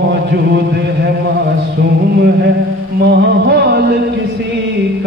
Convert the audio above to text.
मौजूद है, मासूम है माहौल किसी।